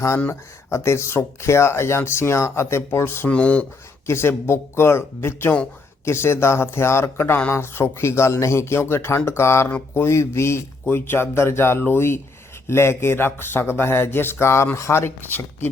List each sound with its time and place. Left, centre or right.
0.3 s speech: left
3.2 s speech: left
4.0 s speech: left
10.8 s speech: left